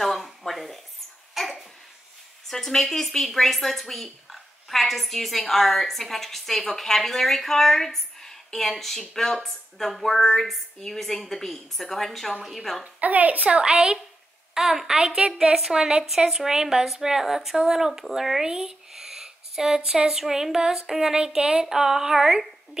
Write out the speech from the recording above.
Show them what it is. Okay. So to make these bead bracelets, we practiced using our St. Patrick's Day vocabulary cards, and she built the words using the beads. So go ahead and show them what you built. Okay, so I did this one. It says rainbows, but it looks a little blurry. So it says rainbows, and then I did a heart.